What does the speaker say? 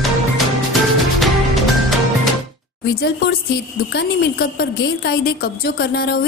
વિજલપુર સ્થિત દુકાનની મિલકત પર ગેરકાયદે કબજો કરનારાઓ.